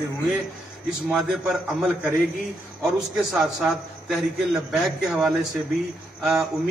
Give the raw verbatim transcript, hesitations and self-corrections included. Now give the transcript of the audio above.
हुए इस मुआहदे पर अमल करेगी और उसके साथ साथ तहरीक लब्बैक के हवाले से भी।